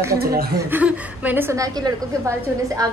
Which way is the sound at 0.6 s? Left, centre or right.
Centre.